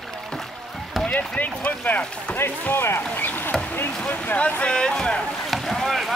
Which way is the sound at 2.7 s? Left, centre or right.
Left.